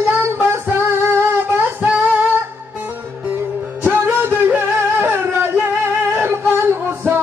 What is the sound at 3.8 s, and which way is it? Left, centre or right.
Music, right.